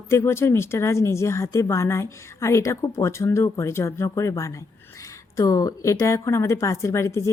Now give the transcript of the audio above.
প্রত্যেক বছর মিস্টার রাজ নিজে হাতে বানায়, আর এটা খুব পছন্দও করে, যত্ন করে বানায়। তো এটা এখন আমাদের পাশের বাড়িতে যে